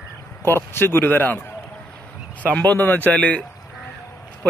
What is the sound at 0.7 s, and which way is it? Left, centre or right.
Speech, left.